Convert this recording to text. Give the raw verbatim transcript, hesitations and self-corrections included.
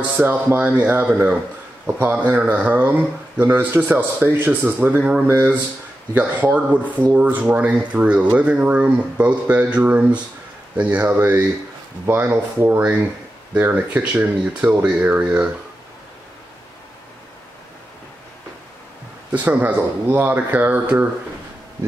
South Miami Avenue. Upon entering the home, you'll notice just how spacious this living room is. You got hardwood floors running through the living room, both bedrooms. Then you have a vinyl flooring there in the kitchen utility area. This home has a lot of character. You